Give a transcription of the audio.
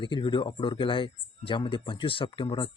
देखील video upload केला आहे, ज्यामध्ये 25 सप्टेंबर.